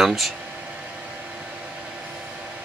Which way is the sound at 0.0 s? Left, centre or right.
Centre.